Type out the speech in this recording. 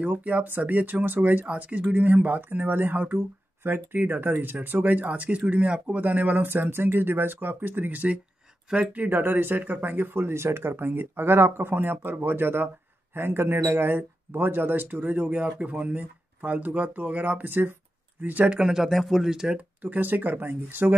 I hope कि आप सभी अच्छे होंगे। सो गाइज आज की इस वीडियो में हम बात करने वाले हैं how to factory data reset. So guys आज की इस वीडियो में आपको बताने वाला हूँ सैमसंग के इस डिवाइस को आप किस तरीके से factory data reset कर पाएंगे, फुल रीसेट कर पाएंगे। अगर आपका फ़ोन यहाँ पर बहुत ज़्यादा हैंग करने लगा है, बहुत ज़्यादा स्टोरेज हो गया आपके फ़ोन में फालतू का, तो अगर आप इसे रीसेट करना चाहते हैं फुल रीसेट, तो कैसे कर पाएंगे। सो